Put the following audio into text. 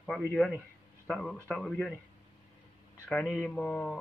Buat video ni. Start buat video ni. Sekarang ni 5.